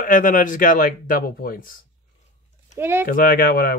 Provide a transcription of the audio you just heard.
And then I just got like double points. Because I got what I